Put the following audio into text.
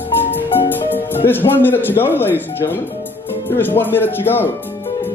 There's 1 minute to go, ladies and gentlemen. There is 1 minute to go.